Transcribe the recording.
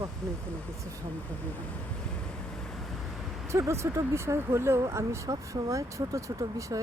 কখনোই কোনো কিছু সম্ভব না। ছোট ছোট বিষয় হলেও আমি সব সময় ছোট ছোট বিষয়।